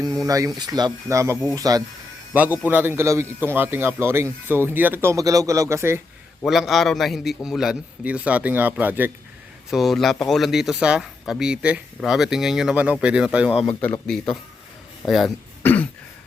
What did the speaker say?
Muna yung slab na mabuhusan bago po natin galawin itong ating flooring. So hindi natin ito magalaw-galaw kasi walang araw na hindi umulan dito sa ating project. So napakaulan dito sa Cavite. Grabe, tingnan nyo naman oh, pwede na tayong magtalok dito. Ayan.